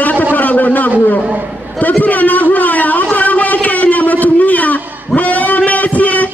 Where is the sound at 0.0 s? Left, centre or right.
Left.